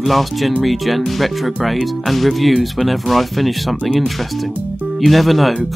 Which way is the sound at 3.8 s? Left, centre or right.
Centre.